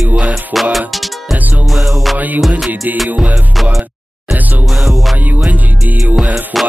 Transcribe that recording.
U F Y S O L Y U N G D U F Y S O L Y U N G D U F Y.